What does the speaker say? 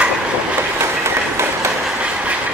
(no speech)